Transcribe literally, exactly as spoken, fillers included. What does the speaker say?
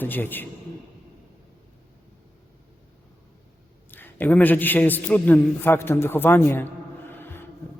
Dzieci. Jak wiemy, że dzisiaj jest trudnym faktem wychowanie.